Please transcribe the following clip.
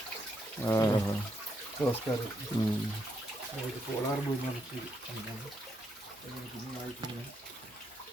Oscar. ഇത് polar blue എന്ന് പറഞ്ഞിട്ട് മീനാണ്. ഇങ്ങനെ കുഞ്ഞുങ്ങളായിട്ടിങ്ങനെ.